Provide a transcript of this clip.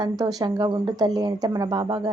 సంతోషంగా ఉండు తల్లి అయితే మన బాబా గారు.